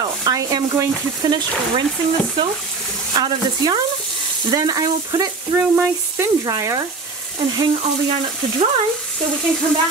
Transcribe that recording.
I am going to finish rinsing the soap out of this yarn. Then I will put it through my spin dryer and hang all the yarn up to dry so we can come back.